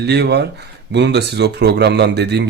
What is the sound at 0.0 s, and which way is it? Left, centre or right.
Speech, right.